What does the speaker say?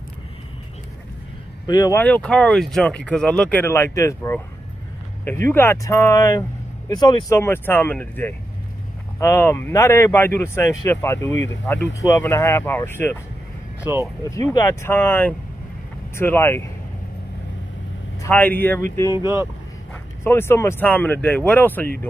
But yeah, why your car is junky? Because I look at it like this, bro. If you got time, it's only so much time in the day. Not everybody do the same shift I do either. I do 12 and a half hour shifts. So if you got time to like tidy everything up, it's only so much time in the day. What else are you doing?